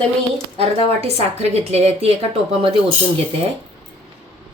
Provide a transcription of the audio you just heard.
तर मी अर्धा वाटी साखर घेतलेली आहे, ती एका टोपामध्ये ओतून घेते आहे.